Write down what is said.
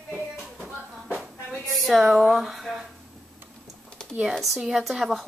So yeah, so you have to have a